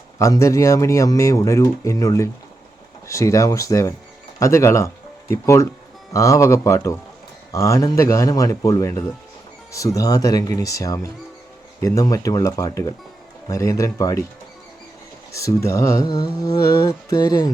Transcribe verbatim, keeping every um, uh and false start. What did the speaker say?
അന്തര്യാമിനി അമ്മേ ഉണരൂ എന്നുള്ളിൽ. ശ്രീരാമകൃഷ്ണദേവൻ: അത് കള, ഇപ്പോൾ ആ വക പാട്ടോ? ആനന്ദഗാനമാണിപ്പോൾ വേണ്ടത്. സുധാതരംഗിണി ശ്യാമേ എന്നും മറ്റുമുള്ള പാട്ടുകൾ. നരേന്ദ്രൻ പാടി. സുധാതരംഗിണി.